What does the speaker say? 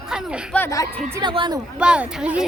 하는 오빠, 날 돼지라고 하는 오빠, 당신.